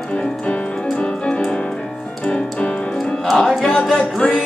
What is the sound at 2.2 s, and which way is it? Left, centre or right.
Music, left.